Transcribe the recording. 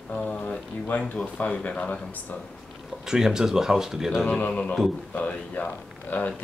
It went into a fight with another hamster. Three hamsters were housed together? No. Two. Yeah.